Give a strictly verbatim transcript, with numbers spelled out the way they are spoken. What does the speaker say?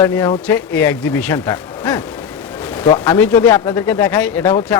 নিয়ে হচ্ছে এই এক্সিবিশনটা। হ্যাঁ, তো আমি যদি আপনাদেরকে দেখাই, এটা হচ্ছে।